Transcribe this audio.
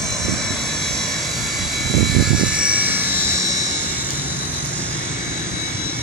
(no speech)